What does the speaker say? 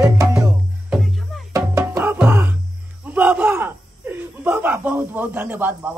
देख लियौ। बाबा बाबा बाबा बहुत बहुत धन्यवाद बाबा।